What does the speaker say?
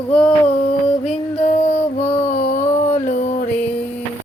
গোবিন্দ বলো রে।